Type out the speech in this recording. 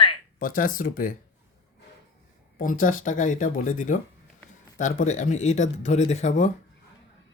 50 রুপে, 50 টাকা এটা বলে দিল। তারপরে আমি এটা ধরে দেখাবো।